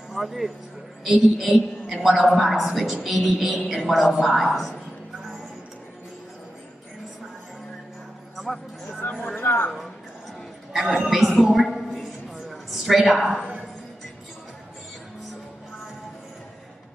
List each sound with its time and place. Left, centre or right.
0.1 s a woman's voice: centre
9.2 s speech: left
10.7 s a sound: centre